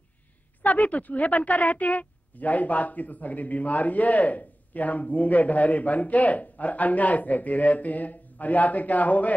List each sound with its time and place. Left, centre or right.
0.6 s a woman's voice: left